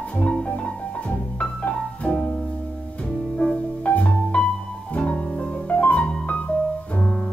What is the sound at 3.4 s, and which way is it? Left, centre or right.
Music, left.